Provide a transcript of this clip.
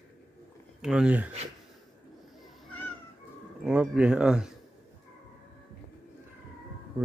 Hadi. Hop ye al.